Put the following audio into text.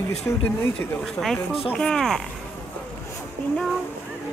You still didn't eat it, though. I forget. You know?